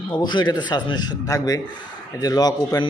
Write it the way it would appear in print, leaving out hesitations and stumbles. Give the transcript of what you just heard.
অবশ্যই এটাতে সাসপেনশন থাকবে। এই যে লক ওপেন।